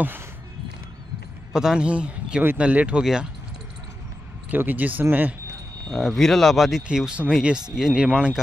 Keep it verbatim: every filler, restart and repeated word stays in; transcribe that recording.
पता नहीं क्यों इतना लेट हो गया, क्योंकि जिस समय विरल आबादी थी उस समय ये ये निर्माण का।